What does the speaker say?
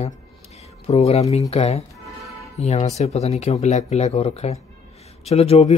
Programming का है, यहाँ से पता नहीं क्यों ब्लैक ब्लैक हो रखा है। चलो जो भी।